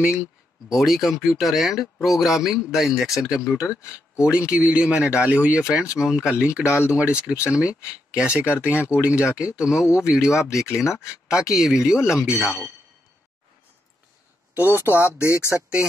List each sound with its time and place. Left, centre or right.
0.7 s speech: centre
14.5 s speech: right